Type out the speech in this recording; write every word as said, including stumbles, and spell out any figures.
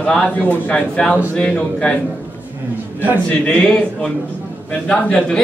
Radio und kein Fernsehen und kein C D. Und wenn dann der